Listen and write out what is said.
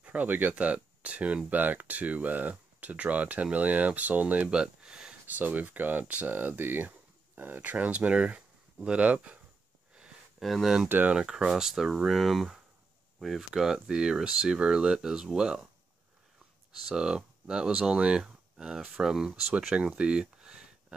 Probably get that tuned back to draw 10 milliamps only, but so we've got the transmitter lit up, and then down across the room we've got the receiver lit as well. So that was only from switching the